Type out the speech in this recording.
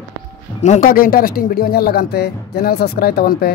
ᱱᱚᱝᱠᱟ ᱜᱮ interesting video ᱧᱮᱞ ᱞᱟᱜᱟᱱ ᱛᱮ ᱪᱮᱱᱮᱞ ᱥᱟᱵᱥᱠᱨᱟᱭᱤᱵ ᱛᱟᱵᱚᱱ ᱯᱮ᱾